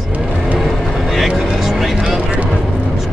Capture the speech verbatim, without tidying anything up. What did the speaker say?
And the exit of this right-hander.